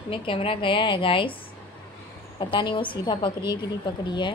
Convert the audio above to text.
में कैमरा गया है गाइस, पता नहीं वो सीधा पकड़ी है कि नहीं पकड़ी है।